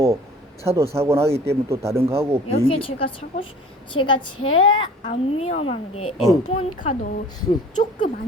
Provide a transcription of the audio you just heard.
차도 사고 나기 때문에 또 다른 거 하고 이렇게 비행기 제가 제일 안 위험한 게 F1 카도 조금 안.